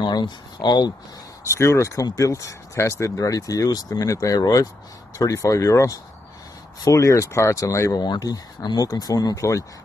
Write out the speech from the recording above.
Ireland. All scooters come built, tested and ready to use the minute they arrive. €35. Full year's parts and labour warranty, and Muck and Fun employ.